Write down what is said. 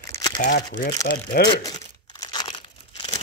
Pack rip a day.